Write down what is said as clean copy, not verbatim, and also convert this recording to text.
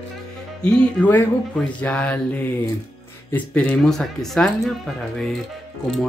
Y luego pues ya le esperemos a que salga para ver cómo